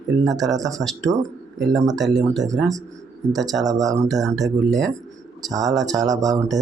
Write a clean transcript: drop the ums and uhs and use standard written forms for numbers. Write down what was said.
వెళ్ళిన తర్వాత ఫస్ట్ ఎల్లమ్మ తల్లి ఉంటుంది ఫ్రెండ్స్. ఎంత చాలా బాగుంటుంది అంటే గుళ్ళే చాలా చాలా బాగుంటుంది.